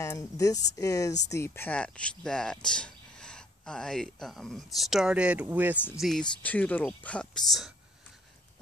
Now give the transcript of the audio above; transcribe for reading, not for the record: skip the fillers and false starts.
And this is the patch that I started with these two little pups.